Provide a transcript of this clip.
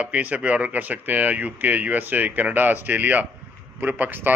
आप कहीं से भी ऑर्डर कर सकते हैं, UK, USA, Canada, Australia, पूरे पाकिस्तान।